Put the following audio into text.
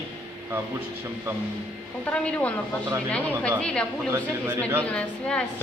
Больше, чем там 1,5 миллиона вложили. Они 1,5 миллиона, да, ходили, обули, у всех потратили на есть ребят. Мобильная связь.